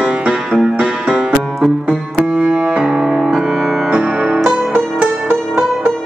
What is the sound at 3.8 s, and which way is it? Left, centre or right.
Music, right.